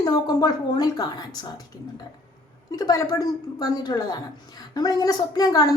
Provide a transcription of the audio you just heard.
നോക്കുമ്പോൾ ഫോണിൽ കാണാൻ സാധിക്കുന്നുണ്ട്. എനിക്ക് പലപ്പോഴും വന്നിട്ടുള്ളതാണ്. നമ്മളിങ്ങനെ സ്വപ്നം കാണുന്നു.